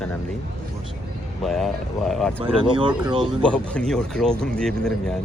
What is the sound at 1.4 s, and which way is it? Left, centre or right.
Speech, centre.